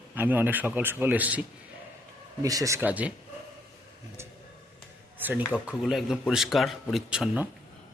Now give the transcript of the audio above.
আমি অনেক সকাল সকাল এসেছি বিশেষ কাজে। শ্রেণীকক্ষগুলো একদম পরিষ্কার পরিচ্ছন্ন।